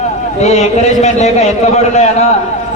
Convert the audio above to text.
ఈ ఎంకరేజ్మెంట్ లేక వెనుకబడి ఉన్నాయన్న.